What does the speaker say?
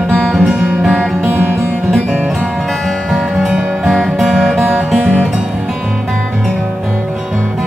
(no speech)